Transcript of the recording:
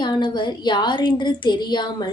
யாரென்று தெரியாமல்.